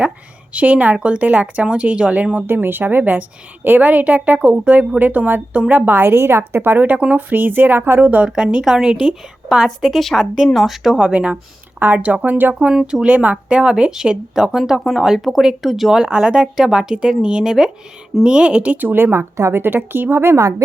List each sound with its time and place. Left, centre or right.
0.5 s a woman's voice: right
2.5 s a woman's voice: right
8.3 s a woman's voice: centre
10.9 s a woman's voice: centre
12.5 s a woman's voice: centre; by 20.3 s right